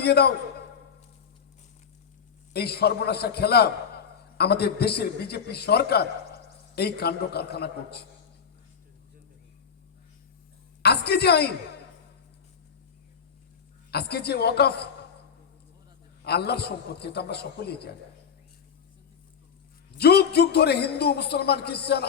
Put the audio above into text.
দিয়ে দাও। এই সর্বনাশা খেলা আমাদের দেশের বিজেপি সরকার এই কাণ্ড কারখানা করছে। আজকে যে আইন, আজকে যে ওয়াকফ আল্লাহর সম্পত্তি, এটা আমরা সকলেই জানি। যুগ যুগ ধরে হিন্দু, মুসলমান, খ্রিস্টান।